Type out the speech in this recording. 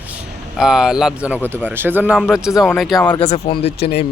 লাভজনক হতে পারে। সেজন্য আমরা হচ্ছে যে অনেকে আমার কাছে ফোন দিচ্ছেন এই।